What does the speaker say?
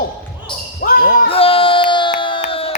와!